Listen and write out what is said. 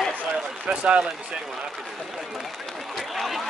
Chris Ireland, the second one I could do.